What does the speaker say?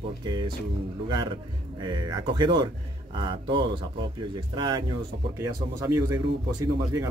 Porque es un lugar acogedor a todos, a propios y extraños, no porque ya somos amigos de grupo, sino más bien a